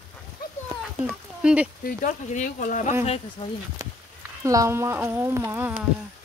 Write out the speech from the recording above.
Hindi. Twi dol phakiri ko lama khai kha soi. Lama, oh ma.